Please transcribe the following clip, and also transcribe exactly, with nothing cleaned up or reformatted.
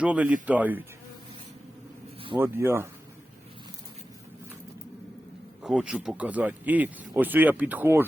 Бджоли літають. От я хочу показати. І ось я підходжу.